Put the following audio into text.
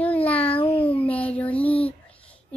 रुलाऊं मैं रोली।